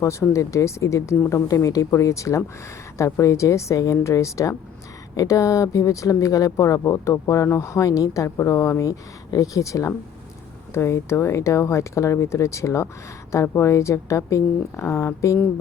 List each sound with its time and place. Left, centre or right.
0.0 s a woman's voice: left
1.6 s a woman's voice: left
5.1 s a woman's voice: left
8.4 s speech: left
8.8 s a woman's voice: left
10.8 s a woman's voice: left